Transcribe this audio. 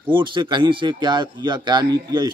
Court से कहीं से क्या किया क्या नहीं किया।